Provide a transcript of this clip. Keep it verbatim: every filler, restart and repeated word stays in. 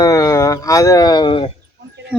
அதை.